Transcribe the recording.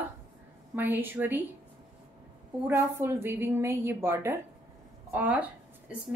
महेश्वरी पूरा full weaving में ये बॉर्डर और इसमें।